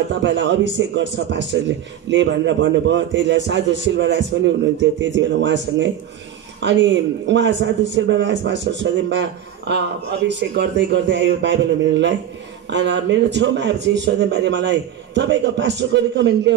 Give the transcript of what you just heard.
तपाईँलाई अभिषेक गर्छ पास्टरले भनेर भन्नुभयो। त्यति बेला साधु सिल्भराज पनि हुनुहुन्थ्यो त्यति बेला उहाँसँगै। अनि उहाँ साधु सिल्भराज पास्टर सदेम्बा अभिषेक गर्दै गर्दै आयो बाइबल मेरोलाई। र मेरो छेउमा आएपछि सदेम्बाले मलाई तपाईँको पास्टरको रिकमेन्ड।